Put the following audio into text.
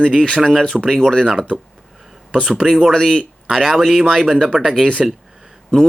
നിരീക്ഷണങ്ങൾ സുപ്രീം കോടതി നടത്തും. ഇപ്പോൾ സുപ്രീം കോടതി അരാവലിയുമായി ബന്ധപ്പെട്ട കേസിൽ 100